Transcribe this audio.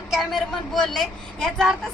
Cameraman बोलले, याचा अर्थ.